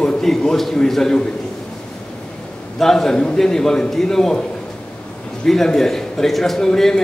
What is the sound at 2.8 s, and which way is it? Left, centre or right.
A man's voice, centre.